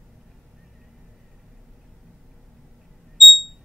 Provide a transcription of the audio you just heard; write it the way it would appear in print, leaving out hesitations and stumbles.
(no speech)